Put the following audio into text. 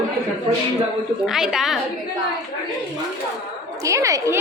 ಆಯ್ತಾ? ಏನ?